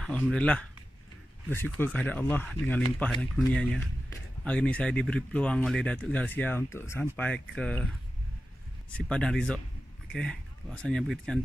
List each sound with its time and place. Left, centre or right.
0.0 s speech: centre
8.9 s speech: centre